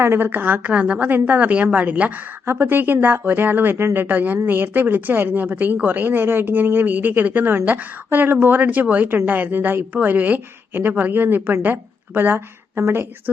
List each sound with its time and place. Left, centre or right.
0.0 s a woman's voice: right
0.3 s a woman's voice: right
2.5 s a woman's voice: right